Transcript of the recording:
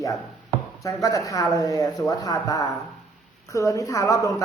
ยด ฉันก็จะทาเลยสมมติว่าทาตา คืออันนี้ทารอบดวงตา